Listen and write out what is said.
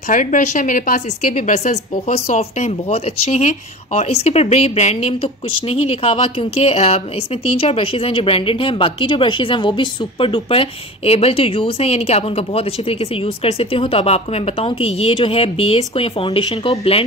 Third brush है मेरे पास, इसके भी ब्रशेस बहुत सॉफ्ट हैं, बहुत अच्छे हैं और इसके ऊपर भी ब्रांड नेम तो कुछ नहीं लिखा हुआ क्योंकि इसमें 3-4 ब्रशेज़ हैं जो ब्रांडेड हैं, बाकी जो ब्रशेज़ हैं वो भी super duper able to use हैं, यानी कि आप उनका बहुत अच्छे तरीके से यूज़ कर सकते हो। तो अब आपको मैं बताऊं कि ये जो है बेस को या फाउंडेशन को ब्लेंड।